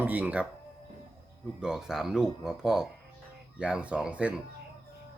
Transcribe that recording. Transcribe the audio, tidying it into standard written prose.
ยิงครับ ลูกดอก3ลูกหัวพอก ยาง2เส้น